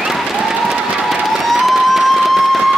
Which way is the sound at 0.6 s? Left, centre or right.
Centre.